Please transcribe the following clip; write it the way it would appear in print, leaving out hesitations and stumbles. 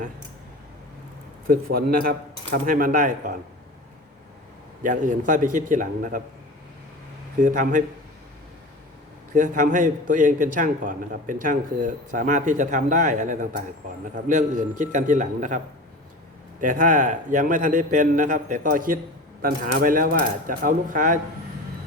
ฝึกฝนนะครับทำให้มันได้ก่อน อย่างอื่นค่อยไปคิดทีหลังนะครับ คือทำให้ตัวเองเป็นช่างก่อนนะครับ เป็นช่างคือสามารถที่จะทำได้อะไรต่างๆก่อนนะครับ เรื่องอื่นคิดกันทีหลังนะครับ แต่ถ้ายังไม่ทันได้เป็นนะครับ แต่ก็คิดปัญหาไว้แล้วว่าจะเอาลูกค้า